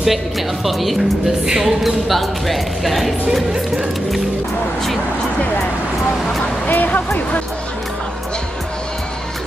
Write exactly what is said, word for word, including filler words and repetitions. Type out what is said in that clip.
Bread we can afford is the Sogoom Bun bread, guys. She, she said like, hey, how come you can't?